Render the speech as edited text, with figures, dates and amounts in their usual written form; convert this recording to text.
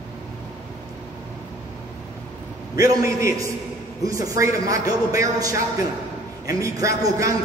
Riddle me this. Who's afraid of my double-barrel shotgun and me grapple gun?